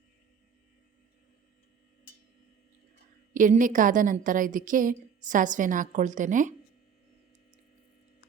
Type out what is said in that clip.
ಎಣ್ಣೆ ಕಾದ ನಂತರ ಇದಕ್ಕೆ ಸಾಸಿವೆನ ಹಾಕ್ಕೊಳ್ತೇನೆ.